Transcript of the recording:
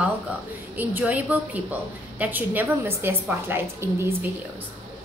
Vulgar, enjoyable people that should never miss their spotlight in these videos.